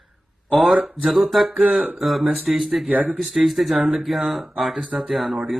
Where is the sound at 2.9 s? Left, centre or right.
Right.